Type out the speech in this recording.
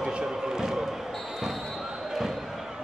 Che c'era un fuorigioco.